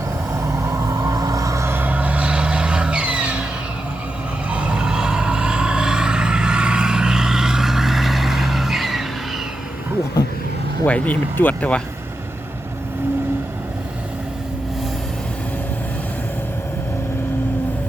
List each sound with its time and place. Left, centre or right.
0.3 s vehicle: right
1.7 s vehicle: right
4.4 s vehicle: centre
10.8 s speech: left